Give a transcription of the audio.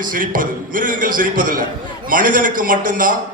சிரிப்பது, மிருகங்கள் சிரிப்பதில்லை. மனிதனுக்கு மட்டும்தான்.